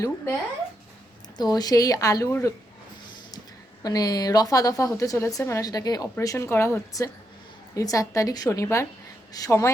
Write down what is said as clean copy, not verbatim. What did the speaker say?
তো সেই আলুর মানে রফা দফা হতে চলেছে, মানে সেটাকে অপারেশন করা হচ্ছে এই 4 তারিখ শনিবার। সময়।